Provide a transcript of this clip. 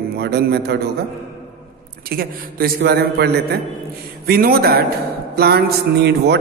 Modern method होगा, ठीक है। तो इसके बारे में पढ़ लेते हैं। We know that plants need water.